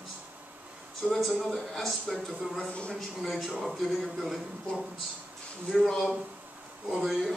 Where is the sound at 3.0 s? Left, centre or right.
Centre.